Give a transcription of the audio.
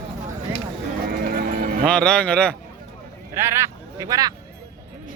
రా రా. రా రా దిగురా.